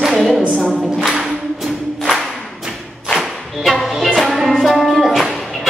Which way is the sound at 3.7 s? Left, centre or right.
Centre.